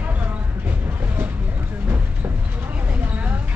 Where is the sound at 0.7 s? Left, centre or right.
Right.